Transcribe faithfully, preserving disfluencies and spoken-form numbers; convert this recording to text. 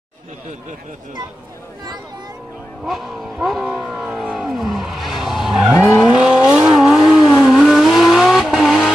(no speech)